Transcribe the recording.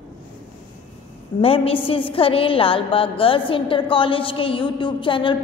मैं Mrs Khare Lalbagh girls inter college के YouTube channel.